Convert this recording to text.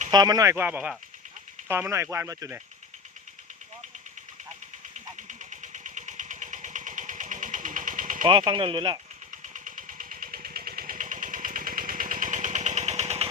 ทอมันหน่อยกว่าบอกว่า ทอมันหน่อยกว่ามาจุดไหน พอฟังนนรู้แล้ว